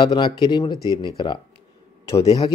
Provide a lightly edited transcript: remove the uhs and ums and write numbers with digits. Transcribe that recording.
ආරාධනා කිරීමට තීරණය කරා. 초대하기.